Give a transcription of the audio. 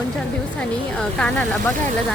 2-4 दिवसांनी कान्हाला बघायला.